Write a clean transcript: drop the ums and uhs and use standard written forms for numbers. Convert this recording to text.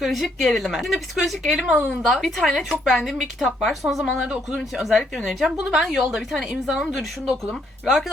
Psikolojik gerilime. Şimdi psikolojik gerilim alanında bir tane çok beğendiğim bir kitap var. Son zamanlarda okuduğum için özellikle önereceğim. Bunu ben yolda bir tane imzanın dönüşünde okudum. Ve